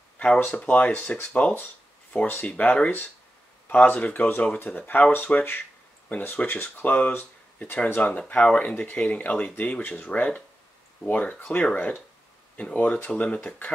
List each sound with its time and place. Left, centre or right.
0.5 s speech: centre